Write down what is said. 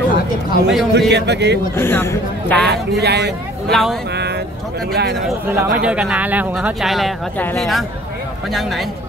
ไม่ยอม เพิ่งเก็ตเมื่อกี้ จ้า ดูใหญ่ เรา มาดูได้นะ คือเราไม่เจอกันนานแล้วผมก็เข้าใจแล้วเข้าใจแล้ว นะมันยังไหน